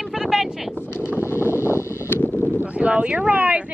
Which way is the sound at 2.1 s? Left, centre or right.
Left.